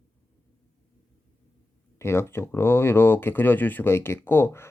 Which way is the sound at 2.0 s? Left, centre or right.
Left.